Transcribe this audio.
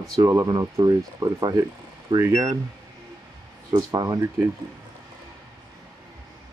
To 1103, but if I hit 3 again, so it's 500 kg.